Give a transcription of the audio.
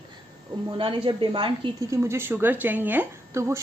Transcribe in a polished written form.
मोना ने जब डिमांड की थी कि मुझे शुगर चाहिए तो वो।